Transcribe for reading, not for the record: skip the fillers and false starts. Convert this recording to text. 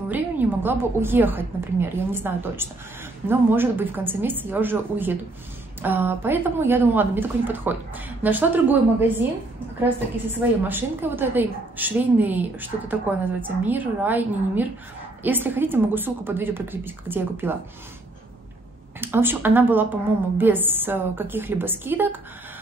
Времени могла бы уехать, например, я не знаю точно. Но, может быть, в конце месяца я уже уеду. Поэтому я думала, ладно, мне такой не подходит. Нашла другой магазин, как раз таки со своей машинкой вот этой, швейный, что-то такое называется, Мир, Рай, не Мир. Если хотите, могу ссылку под видео прикрепить, где я купила. В общем, она была, по-моему, без каких-либо скидок.